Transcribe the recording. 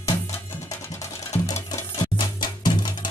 (no speech)